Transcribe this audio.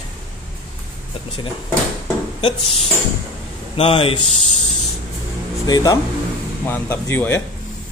Lihat mesinnya. It's nice. Sudah hitam, mantap jiwa ya.